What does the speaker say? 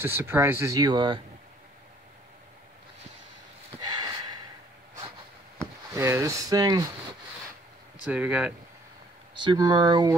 As surprised as you are. Yeah, this thing, let's see, we got Super Mario.